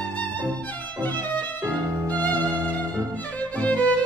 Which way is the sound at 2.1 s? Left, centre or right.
Right.